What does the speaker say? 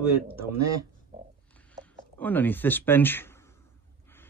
Down there. Underneath this bench.